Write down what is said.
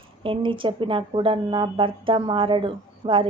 ఎన్ని చెప్పినా కూడా నా భర్త మారడు. వారి.